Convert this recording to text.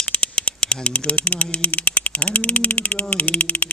And good night and joy.